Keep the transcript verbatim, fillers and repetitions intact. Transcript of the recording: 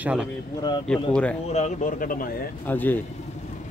ये पूरा ये पूरे। पूरा डोर कर्टन है। हाँ जी।